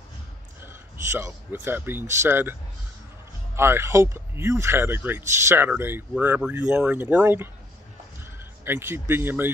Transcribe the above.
So, with that being said, I hope you've had a great Saturday wherever you are in the world, and keep being amazing.